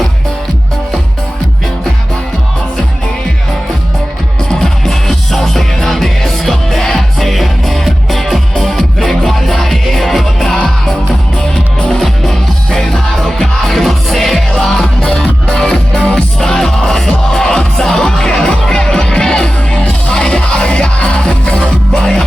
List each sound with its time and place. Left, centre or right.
4.4 s music: centre
21.9 s music: centre